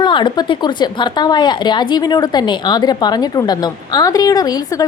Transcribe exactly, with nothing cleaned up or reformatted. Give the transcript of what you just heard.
അടുപ്പത്തെക്കുറിച്ച് ഭർത്താവായ രാജീവിനോട് തന്നെ ആതിര പറഞ്ഞിട്ടുണ്ടെന്നും ആതിരയുടെ റീൽസുകൾ.